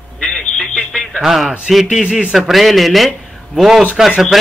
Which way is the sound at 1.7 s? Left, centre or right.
Centre.